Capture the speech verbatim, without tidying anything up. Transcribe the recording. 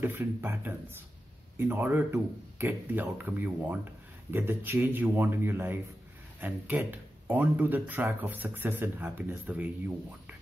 Different patterns in order to get the outcome you want, get the change you want in your life, and get onto the track of success and happiness the way you want it.